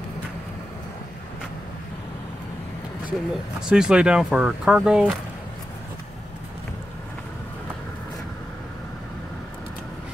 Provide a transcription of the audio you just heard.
Seats lay down for cargo.